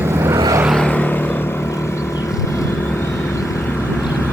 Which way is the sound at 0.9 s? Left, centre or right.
Left.